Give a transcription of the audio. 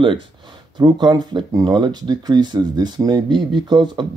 Through conflict, knowledge decreases. This may be because of